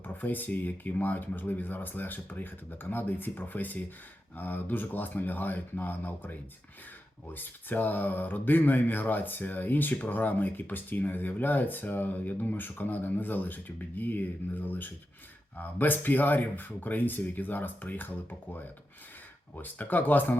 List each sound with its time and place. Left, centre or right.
0.0 s speech: left
7.3 s speech: left